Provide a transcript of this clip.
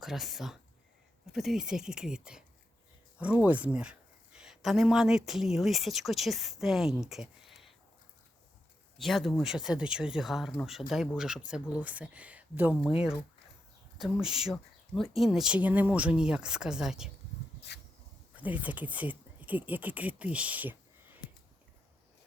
Краса. Ви подивіться, які квіти. Розмір. Та нема не тлі, листячко чистеньке. Я думаю, що це до чогось гарного, що дай Боже, щоб це було все до миру. Тому що, ну, іначе я не можу ніяк сказати. Подивіться, які квітищі.